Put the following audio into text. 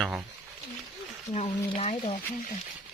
น้อง เงามีหลายดอกแฮงจ้ะ